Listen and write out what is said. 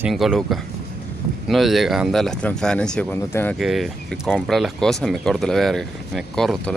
5 lucas. No llega a andar las transferencias cuando tenga que comprar las cosas, me corto la verga. Me corto la